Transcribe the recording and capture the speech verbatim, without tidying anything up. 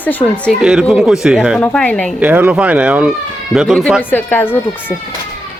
শুনছি, কিন্তু এরকম কইছে, হ্যাঁ। এখনো পাই নাই। এখনো পায় না, এখন বেতন পায়। দুই দিন হইছে কাজও ঢুকছে।